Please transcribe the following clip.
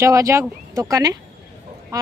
যাওয়া যাক দোকানে।